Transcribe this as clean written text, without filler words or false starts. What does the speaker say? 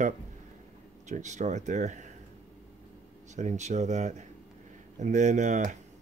Cup. Drink straw right there. So I didn't show that. And then